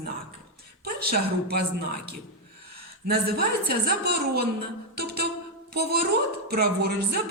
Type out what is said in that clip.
Знаки. Перша група знаків називається заборонна, тобто поворот праворуч.